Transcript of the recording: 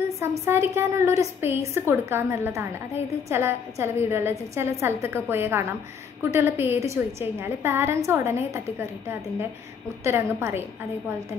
സംസാരിക്കാനുള്ളൊരു space കൊടുക്കുക എന്നുള്ളതാണ്. അതായത് ചില ചില വീടുകളിൽ ചില സ്ഥലത്തൊക്കെ പോയാൽ കാണാം, കുട്ടികളുടെ പേര് ചോദിച്ചു കഴിഞ്ഞാൽ പാരൻസ് ഉടനെ തട്ടിക്കയറിയിട്ട് അതിന്റെ ഉത്തരം അങ്ങ് പറയും. അതേപോലെ തന്നെ.